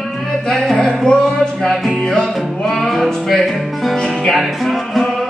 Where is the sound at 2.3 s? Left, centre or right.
Centre.